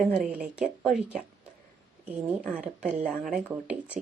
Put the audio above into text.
കറിയിലേക്ക് ഒഴിക്കാം. ഇനി അരപ്പെല്ലാം കൂടെ കൂട്ടി.